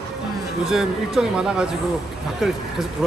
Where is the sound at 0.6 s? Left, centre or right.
Centre.